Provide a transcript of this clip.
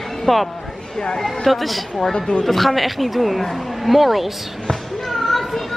Pap, Ja, ik dat doe ik Dat gaan we echt niet doen. Morals.